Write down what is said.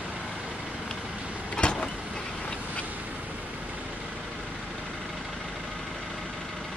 (no speech)